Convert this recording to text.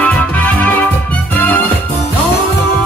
Non.